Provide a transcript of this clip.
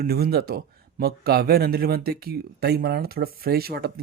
निघून जातो. मग काव्या नंदिनी म्हणते की ताई, मला ना थोडं फ्रेश वाटत नाही.